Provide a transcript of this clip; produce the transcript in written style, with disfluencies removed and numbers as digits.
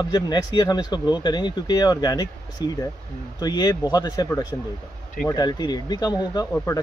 अब जब next year हम इसको ग्रो करेंगे, क्योंकि ये ऑर्गेनिक सीड है, तो ये बहुत अच्छा प्रोडक्शन देगा, मोर्टेलिटी रेट भी कम होगा और प्रोडक्शन।